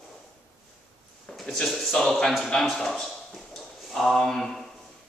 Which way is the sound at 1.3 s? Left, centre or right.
Centre.